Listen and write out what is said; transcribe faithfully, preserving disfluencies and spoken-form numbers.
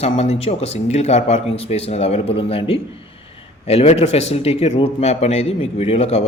సంబంధించి ఒక single car parking space అనేది అవైలబుల్ ఉందండి. ఎలివేటర్ ఫెసిలిటీకి రూట్ మ్యాప్ అనేది మీకు వీడియోలో కవర్.